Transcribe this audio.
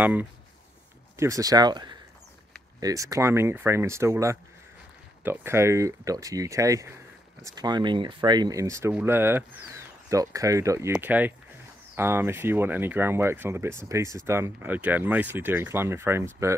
Give us a shout. It's climbingframeinstaller.co.uk. That's climbingframeinstaller.co.uk. If you want any groundworks and other bits and pieces done, again, mostly doing climbing frames, but